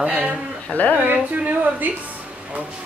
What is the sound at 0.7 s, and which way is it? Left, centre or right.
Speech, left.